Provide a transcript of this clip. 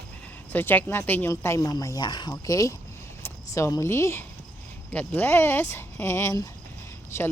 So check natin yung time mamaya, okay? So muli, God bless and